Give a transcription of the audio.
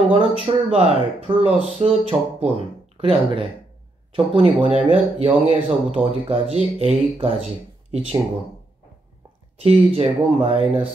거는 출발 플러스 적분. 그래 안 그래? 적분이 뭐냐면 0에서부터 어디까지? a까지. 이 친구 t제곱 마이너스.